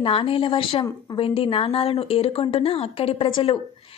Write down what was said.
నాణేల వర్షం, వెండి నాణాలను ఏరుకుంటున్న అక్కడి ప్రజలు.